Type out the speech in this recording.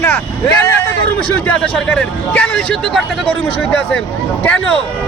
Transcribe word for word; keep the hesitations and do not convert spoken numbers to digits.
না কেন এত গরু মহিষ হইতে আছে সরকারের? কেন নিষিদ্ধ করতে এত গরু মহিষ হইতে আছে কেন?